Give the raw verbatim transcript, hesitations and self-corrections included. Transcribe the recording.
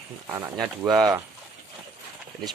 Anaknya dua. Ini.